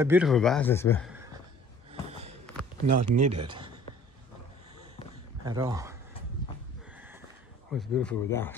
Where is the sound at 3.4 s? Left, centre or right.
Centre.